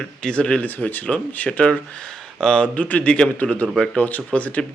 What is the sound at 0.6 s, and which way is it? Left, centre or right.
Speech, left.